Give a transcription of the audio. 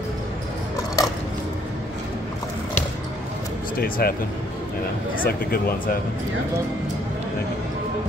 Stays happen, you know, just like the good ones happen. Yeah. Thank you.